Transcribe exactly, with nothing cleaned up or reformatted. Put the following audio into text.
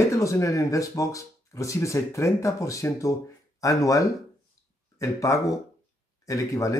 Mételos en el InvestBox, recibes el treinta por ciento anual, el pago, el equivalente.